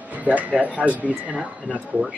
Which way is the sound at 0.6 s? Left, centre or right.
Right.